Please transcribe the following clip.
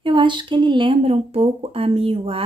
Eu acho que ele lembra um pouco a MIUI.